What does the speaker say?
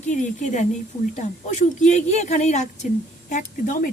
রেখে দেন এই ফুলটা, ও শুকিয়ে গিয়ে এখানেই রাখছেন একদম।